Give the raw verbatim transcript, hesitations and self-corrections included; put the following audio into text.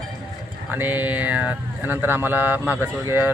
आणि त्यानंतर आम्हाला मागासवर्गीय.